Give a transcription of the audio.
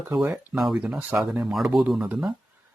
ನಾವು ಇದನ್ನ ಸಾಧನೆ ಮಾಡಬಹುದು ಅನ್ನೋದನ್ನ.